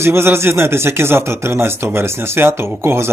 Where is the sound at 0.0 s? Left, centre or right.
Right.